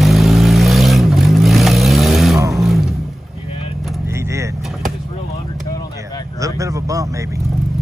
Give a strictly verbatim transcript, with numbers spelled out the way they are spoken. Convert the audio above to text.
Oh. You had it? He did. It's just real undercut on that Yeah. A little back right. bit of a bump maybe.